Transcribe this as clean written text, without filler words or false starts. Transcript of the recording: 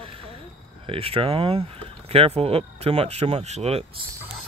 Are you strong? Careful. Oh, too much, too much. Let it.